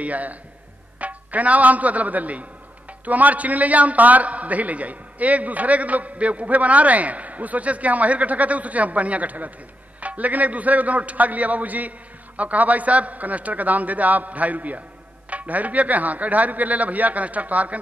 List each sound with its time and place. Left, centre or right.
0.0 s a man's voice: right